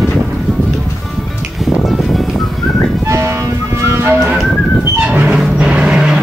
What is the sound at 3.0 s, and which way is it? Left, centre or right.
Music, right.